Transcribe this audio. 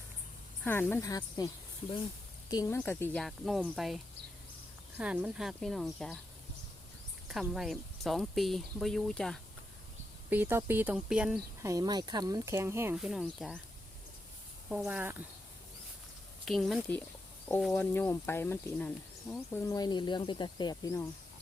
ห่านมันหักนี่เบิ่งกิ่งมันก็สิอยากโน้มไป ห่านมันหักพี่น้องจ้ะ ค้ำไว้2 ปีบ่อยู่จ้ะ ปีต่อปีต้องเปลี่ยนให้ไม้ค้ำมันแข็งแห้งพี่น้องจ้ะ เพราะว่า กิ่งมันสิโอนโยมไปมันสินั่นโอ้เบิ่งหน่วยนี่เหลืองเป็นตาแสบพี่น้อง